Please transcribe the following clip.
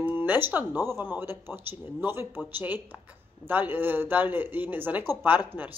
Nešto novo vam ovdje počinje, novi početak. Dalje, i za neko partnerstvo.